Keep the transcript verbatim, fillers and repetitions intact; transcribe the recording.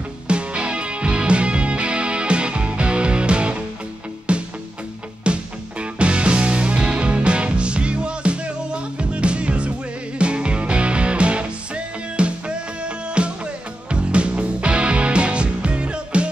She was there wiping the tears away, saying farewell. She made up her